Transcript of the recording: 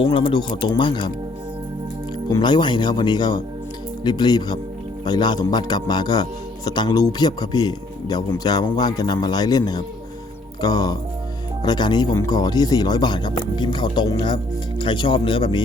เรามาดูเขาตรงบ้างครับ ผมไลฟ์ไวนะครับ วันนี้ก็ รีบๆครับ ไปล่าสมบัติกลับมาก็สตังค์รูเพียบครับพี่ เดี๋ยวผมจะว่างๆจะนำมาไลฟ์เล่นนะครับ ก็ รายการนี้ผมขอที่ 400 บาทครับเป็นพิมพ์เข่าตรงนะครับ ใครชอบเนื้อแบบนี้